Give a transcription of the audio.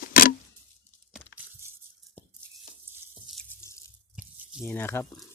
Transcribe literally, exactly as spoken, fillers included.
นี่นะครับ